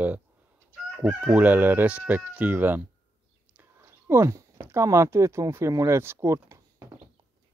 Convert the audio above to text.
Cupulele respective. Bun, cam atât, un filmuleț scurt.